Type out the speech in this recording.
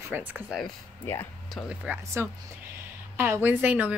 Reference because I've, yeah, totally forgot. So, Wednesday, November.